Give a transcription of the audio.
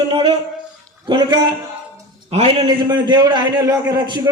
ఉన్నాడు. కనుక ఆయన నిజమైన దేవుడు, ఆయనే లోక రక్షకుడు.